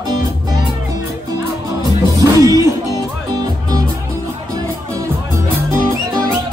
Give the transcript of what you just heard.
Free.